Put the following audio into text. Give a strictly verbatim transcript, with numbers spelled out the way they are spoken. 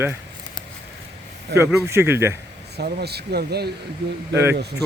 Köprü bu şekilde. Sarmaşıkları da gö- Evet, görüyorsunuz.